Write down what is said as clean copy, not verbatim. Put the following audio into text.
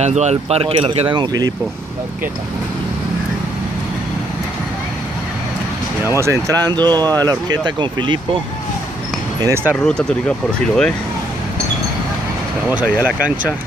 Llegando al parque de la Horqueta con Filipo. La Horqueta. Y vamos entrando a la Horqueta con Filipo en esta ruta turística por Siloé. Vamos allá a la cancha.